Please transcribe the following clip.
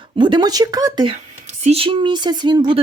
Будемо чекати. Січень місяць він буде.